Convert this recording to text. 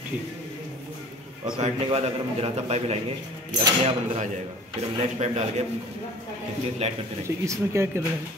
ठीक। और काटने के बाद अगर हम जरा सा पाइप हिलाएंगे ये अपने आप अंदर आ जाएगा। फिर हम नेक्स्ट पाइप डाल के इसलिए स्लाइड करते रहेंगे। इसमें क्या कर रहे हैं?